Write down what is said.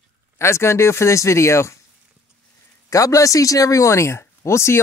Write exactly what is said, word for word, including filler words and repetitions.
That's gonna do it for this video. God bless each and every one of you. We'll see you.